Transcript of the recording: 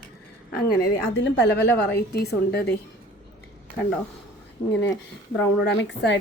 അങ്ങനെ ദേ അതിലും പല പല വെറൈറ്റീസ് ഉണ്ട്. ദേ കണ്ടോ, ഇങ്ങനെ ബ്രൗണോടെ മിക്സ്.